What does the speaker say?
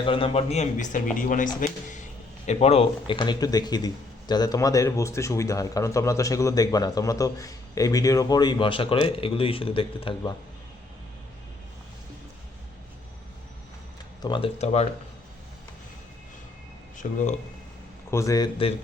11 নম্বর নিয়ে আমি বিস্তার ভিডিও বানাইছি ভাই, এরপরও এখানে একটু দেখিয়ে দিই যাতে তোমাদের বুঝতে সুবিধা হয়, কারণ তোমরা তো সেগুলো দেখবা না, তোমরা তো এই ভিডিওর ওপরই ভরসা করে এগুলোই শুধু দেখতে থাকবা। তোমাদের তো আবার সেগুলো খুঁজে।